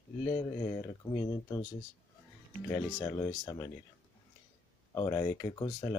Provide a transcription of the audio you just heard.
Le recomiendo entonces realizarlo de esta manera. Ahora, ¿de qué consta la